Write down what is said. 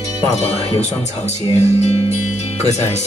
爸爸有双草鞋，搁在。